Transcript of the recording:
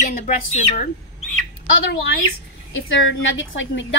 Again, the breast of the bird. Otherwise, if they're nuggets like McDonald's,